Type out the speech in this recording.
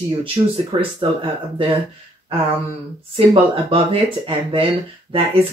You choose the crystal, the symbol above it, and then that is